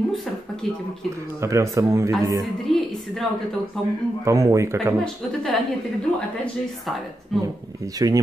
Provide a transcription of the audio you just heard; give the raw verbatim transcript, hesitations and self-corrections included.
Мусор в пакете выкидывают. А прям в самом ведре. А с ведре, и с ведра вот это вот пом... Помойка. Понимаешь, вот это они это ведро опять же и ставят. Ну. Еще и не.